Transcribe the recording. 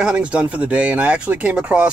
Hunting's done for the day, and I actually came across